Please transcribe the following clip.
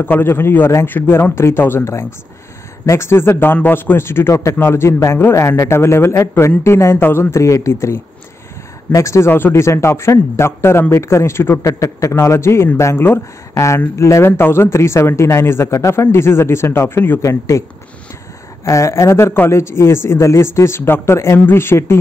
College of Engineering, your rank should be around 3000 ranks. Next is the Don Bosco Institute of Technology in Bangalore, and at available at 29,383. Next is also decent option, Dr. Ambedkar Institute of Technology in Bangalore, and 11,379 is the cutoff, and this is a decent option you can take. Another college is in the list is Dr. M.V. Shetty.